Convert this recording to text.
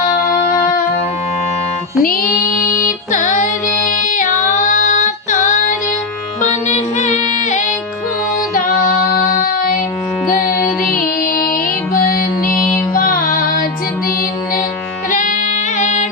नी तरिया तर्पण है खुदाए, गरीब निवाज दिन।